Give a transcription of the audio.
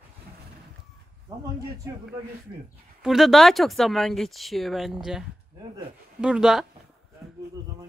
Zaman geçiyor, burada geçmiyor. Burada daha çok zaman geçiyor bence. Nerede? Burada. Ben burada zaman